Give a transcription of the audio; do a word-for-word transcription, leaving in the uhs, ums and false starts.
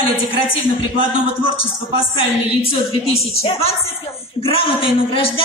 Декоративно-прикладного творчества «Пасхальное яйцо две тысячи двадцать» грамотой награждается.